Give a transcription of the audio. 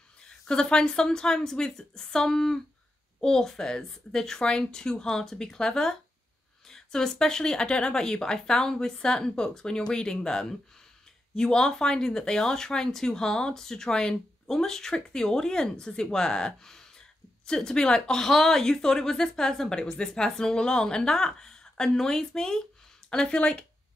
Because I find sometimes with some authors, they're trying too hard to be clever. So especially, I don't know about you, but I found with certain books when you're reading them, you are finding that they are trying too hard to try and almost trick the audience, as it were. To be like, aha, you thought it was this person, but it was this person all along. And that annoys me. And I feel like